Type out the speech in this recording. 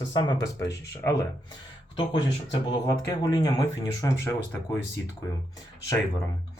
Це саме безпечніше. Але хто хоче, щоб це було гладке гоління, ми фінішуємо ще ось такою сіткою, шейвером.